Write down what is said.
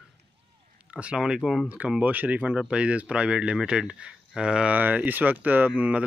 अस्सलाम वालेकुम, Kamboh Sharif enterprises private limited. इस वक्त मतलब।